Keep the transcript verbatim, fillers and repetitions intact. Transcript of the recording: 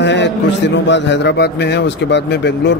है, कुछ दिनों बाद हैदराबाद में है, उसके बाद में बेंगलोर।